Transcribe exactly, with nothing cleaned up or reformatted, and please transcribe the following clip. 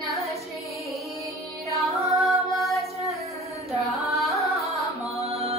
Shri Ramachandra.